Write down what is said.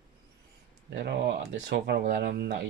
Pero so far wala naman.